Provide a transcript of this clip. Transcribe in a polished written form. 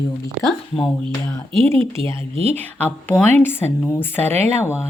ಪ್ರಾಯೋಗಿಕ ಮೌಲ್ಯ. ಈ ರೀತಿಯಾಗಿ ಆ ಪಾಯಿಂಟ್ಸನ್ನು ಸರಳವಾಗಿ.